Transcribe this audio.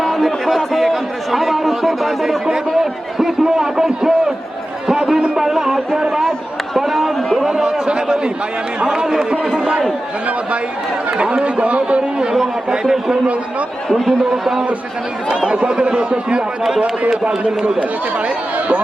দেখতে পাচ্ছি একাত্তরের সৈনিক পরাজিত হয়েছে এই সিটে। তৃতীয় আকর্ষণ স্বাধীন বাংলা হাতিয়ারবাগ বনাম মোহাম্মদ সাহেব আলী ভাই, আমি ভারত থেকে দেখতেছি, ধন্যবাদ ভাই। আমি গণতরী এবং একাত্তরের সৈনিক দুটি নৌকার বাইসাইকেল বসেছি, আপনার দয়া করে জাজমেন্ট নেমে যান। দেখতে পারে।